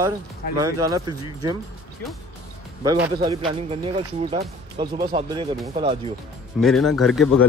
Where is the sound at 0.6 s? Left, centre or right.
Centre.